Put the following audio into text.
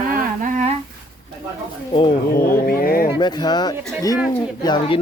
นะคะ โอ้โห แม่ค้ายิ้มอย่างยิน